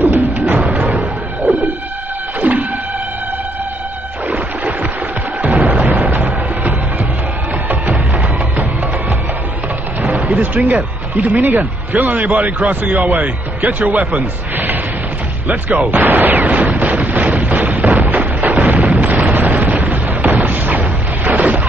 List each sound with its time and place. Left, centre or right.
0.0 s music: right
5.7 s music: right
10.0 s speech: right
15.9 s a sound: right
18.0 s artillery fire: right
18.9 s explosion: right
19.7 s artillery fire: right